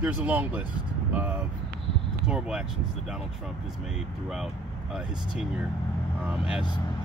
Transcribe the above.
There's a long list of deplorable actions that Donald Trump has made throughout his tenure as